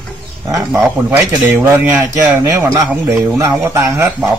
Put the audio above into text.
Đó, bột mình khuấy cho đều lên nha, chứ nếu mà nó không đều nó không có tan hết bột.